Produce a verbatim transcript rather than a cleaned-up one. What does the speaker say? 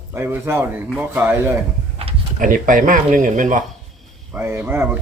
ไปเมื่อเช้านี่บ่ขายเลย อันนี้ไปมากมันเงินแม่นบ่ ไปมาเมื่อ